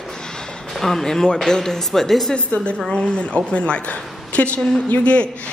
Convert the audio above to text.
In more buildings. But this is the living room and open like kitchen you get.